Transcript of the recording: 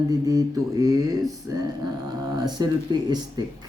Dito is selfie stick.